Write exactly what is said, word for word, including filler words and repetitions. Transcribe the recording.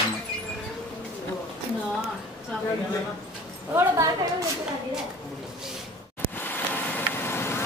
थोड़ा बाहर खड़ा।